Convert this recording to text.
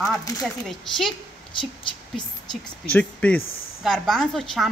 Ah, dice así, ve, chickpeas. Chickpeas. Garbanzo.